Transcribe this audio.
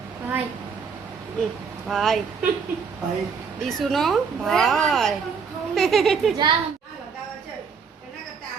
ભાઈ. ભાઈ, દીશુનો ભાઈ. જા.